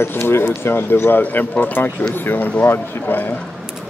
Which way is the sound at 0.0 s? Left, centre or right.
Left.